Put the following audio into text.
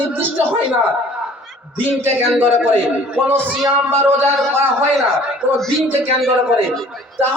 নির্দিষ্ট হয় না দিনকে কেন্দ্র করে, কোন সিয়াম বা রোজা করা হয় না কোন দিনকে কেন্দ্র করে।